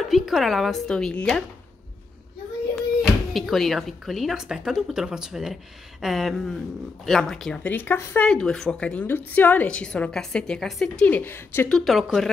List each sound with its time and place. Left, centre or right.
0.1 s speech: centre
2.7 s speech: centre
7.6 s speech: left
8.3 s a woman's voice: centre
9.0 s a woman's voice: left; by 11.1 s centre
11.1 s speech: left
11.7 s speech: centre